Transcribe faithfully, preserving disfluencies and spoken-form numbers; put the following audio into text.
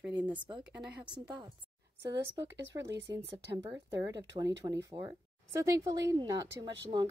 Reading this book, and I have some thoughts. So this book is releasing September third of twenty twenty-four. So thankfully, not too much longer.